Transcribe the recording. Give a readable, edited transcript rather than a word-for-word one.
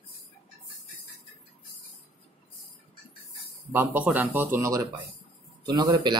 বাম পক্ষ ডান পক্ষ তুলনা করে পাই। তুলনা করে পেলাম।